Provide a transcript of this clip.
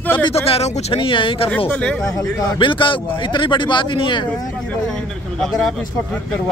तभी तो कह रहा हूँ कुछ नहीं है, यही कर लो। बिल का इतनी बड़ी बात ही नहीं है। अगर आप इसको ठीक करवा।